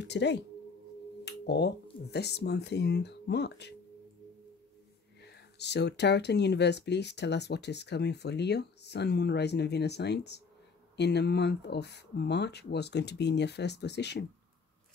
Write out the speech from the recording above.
Today or this month in March. So Tarot and Universe, please tell us what is coming for Leo, Sun, Moon, Rising and Venus signs in the month of March. What's going to be in your first position?